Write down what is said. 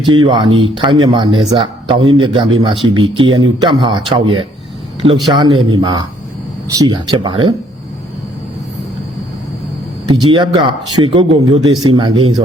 ကျေးရွာအနီးထိုင်းမြန်မာနယ်စပ်တောင်ရင်းမြစ်ကမ်းဘေးမှာရှိပြီး KNU တပ်မဟာ6ရဲ့လှုပ်ရှားနယ်မြေမှာရှိတာဖြစ်ပါတယ်။ BGF ကရွှေကုတ်ကိုမြို့သစ်စီမံကိန်းဆို